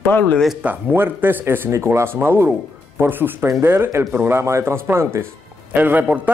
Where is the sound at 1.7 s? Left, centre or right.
Right.